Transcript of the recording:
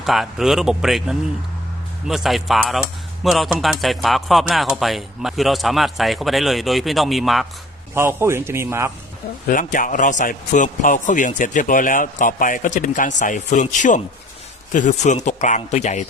ากาศหรือระบบเบรกนั้น เมื่อเราทำการใส่ฝาครอบหน้าเข้าไปมันคือเราสามารถใส่เข้าไปได้เลย โดยไม่ต้องมี mark เพลาข้อเหวี่ยงจะมี mark หลังจากเราใส่เฟืองเพลาข้อเหวี่ยงเสร็จเรียบร้อยแล้ว ต่อไปก็จะเป็นการใส่เฟืองเชื่อม ก็คือเฟืองตัวกลางตัวใหญ่